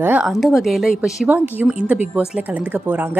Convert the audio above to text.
அந்த வகையில இப்ப சிவாங்கியும் இந்த பிக் பாஸ்ல கலந்துக்க போறாங்க.